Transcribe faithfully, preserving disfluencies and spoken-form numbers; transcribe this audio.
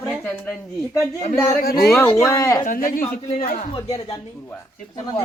Chandanji. ચિકનજી direct ઉવે, ઉવે. Chandanji પાવતી લઈને આવીશું અગિયાર હજારની.